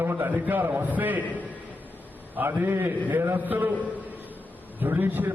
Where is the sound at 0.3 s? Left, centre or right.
Right.